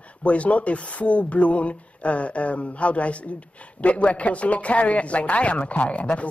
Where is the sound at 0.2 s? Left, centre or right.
Left.